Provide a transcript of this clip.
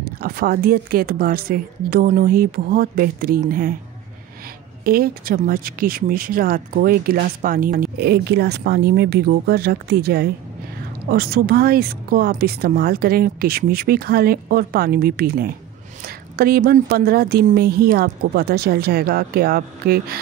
अफादियत के एतबार से दोनों ही बहुत बेहतरीन हैं। एक चम्मच किशमिश रात को एक गिलास पानी में भिगो कर रख दी जाए और सुबह इसको आप इस्तेमाल करें। किशमिश भी खा लें और पानी भी पी लें। करीबन 15 दिन में ही आपको पता चल जाएगा कि आपके।